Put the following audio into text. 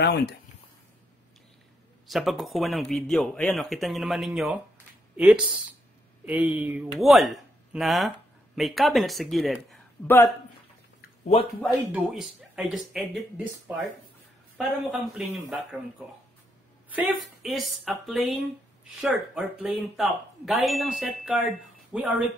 Sa pagkukuha ng video. Ayan, o, kita nyo naman ninyo, it's a wall na may cabinet sa gilid. But what I do is I just edit this part para mukhang plain yung background ko. Fifth is a plain shirt or plain top. Gaya ng set card, we are